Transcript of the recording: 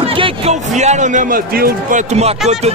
Porquê que confiaram na Matilde para tomar conta?